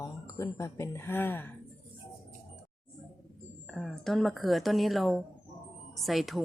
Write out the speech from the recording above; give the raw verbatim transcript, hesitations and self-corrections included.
ขึ้นไปเป็นห้า ต้นมะเขือต้นนี้เรา ใส่ถุง